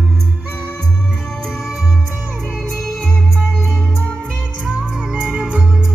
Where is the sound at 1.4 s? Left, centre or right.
Centre.